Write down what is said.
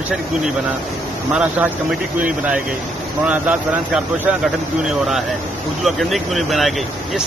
क्यों नहीं बना, महाराष्ट्र हज कमेटी क्यों नहीं बनाई गई, मौलाना आज़ाद फाइनेंस कॉर्पोरेशन का गठन क्यों नहीं हो रहा है, उर्दू अकेडमी क्यों नहीं बनाई गई, ये।